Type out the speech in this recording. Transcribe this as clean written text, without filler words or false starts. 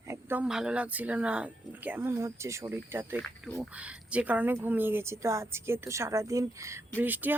একদম ভালো লাগছিল না, কেমন হচ্ছে শরীরটা, তো একটু যে কারণে ঘুমিয়ে গেছি। তো আজকে তো সারাদিন বৃষ্টি।